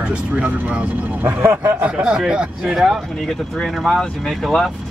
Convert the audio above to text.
Just 300 miles a little. Go straight out. When you get to 300 miles, you make a left.